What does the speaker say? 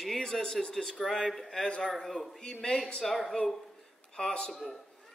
Jesus is described as our hope. He makes our hope possible.